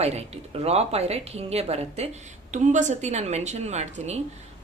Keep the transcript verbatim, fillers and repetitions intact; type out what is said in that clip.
Pyrite ಇದು ರಾ pyrite ಹೀಗೆ ಬರುತ್ತೆ. ತುಂಬ ಸತಿ ನಾನು ಮೆನ್ಷನ್ ಮಾಡ್ತೀನಿ.